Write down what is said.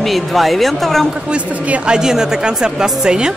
Имеет два ивента в рамках выставки. Один – это концерт на сцене.